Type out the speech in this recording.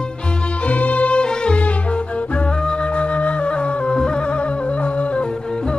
(no speech)